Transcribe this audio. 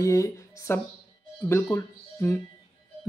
ये सब बिल्कुल।